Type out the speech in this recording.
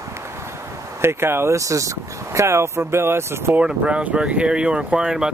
Hey Kyle, this is Kyle from Bill Estes Ford in Brownsburg here. You were inquiring about